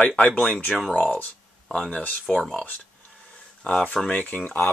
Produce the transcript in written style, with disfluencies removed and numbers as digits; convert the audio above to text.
I blame Jim Rawles on this foremost for making